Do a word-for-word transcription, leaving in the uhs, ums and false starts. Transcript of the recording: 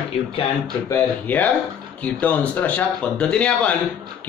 You can prepare here ketones. तर अशा पद्धतीने आपण.